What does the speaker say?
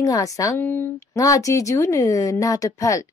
Ngà svng, ngà jejú nø nà dvpvt.